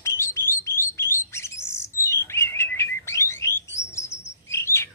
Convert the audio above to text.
(no speech)